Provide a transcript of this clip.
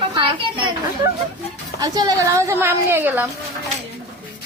আর চলে গেলাম, ওই যে মাম নিয়ে গেলাম।